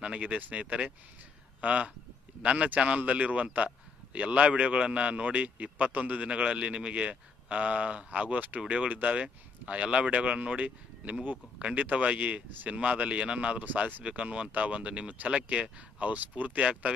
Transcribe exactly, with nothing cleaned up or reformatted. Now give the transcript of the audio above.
ನನಗಿದೆ ಸ್ನೇಹಿತರೆ. ನನ್ನ ಚಾನಲ್ದಲ್ಲಿರುವಂಥ ಎಲ್ಲ ವಿಡಿಯೋಗಳನ್ನು ನೋಡಿ. ಇಪ್ಪತ್ತೊಂದು ದಿನಗಳಲ್ಲಿ ನಿಮಗೆ ಆಗುವಷ್ಟು ವಿಡಿಯೋಗಳಿದ್ದಾವೆ. ಆ ಎಲ್ಲ ವಿಡಿಯೋಗಳನ್ನು ನೋಡಿ ನಿಮಗೂ ಖಂಡಿತವಾಗಿ ಸಿನಿಮಾದಲ್ಲಿ ಏನನ್ನಾದರೂ ಸಾಧಿಸಬೇಕನ್ನುವಂಥ ಒಂದು ನಿಮ್ಮ ಛಲಕ್ಕೆ ಅವು ಸ್ಫೂರ್ತಿ ಆಗ್ತವೆ.